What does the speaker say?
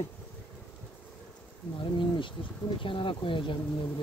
Umarım inmiştir. Bunu kenara koyacağım yine.